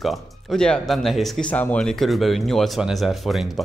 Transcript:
Ugye nem nehéz kiszámolni, körülbelül 80 000 forintba.